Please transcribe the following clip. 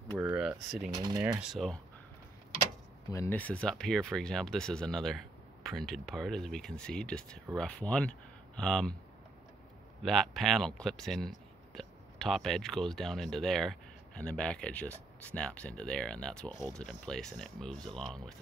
Were sitting in there. So when this is up here, for example, this is another printed part, as we can see, just a rough one. That panel clips in, the top edge goes down into there, and the back edge just snaps into there, and that's what holds it in place, and it moves along with